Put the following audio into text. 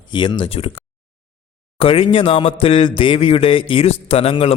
എന്ന് ചുരുക്കം. കഴിഞ്ഞ നാമത്തിൽ ദേവിയുടെ ഇരുസ്തനങ്ങളും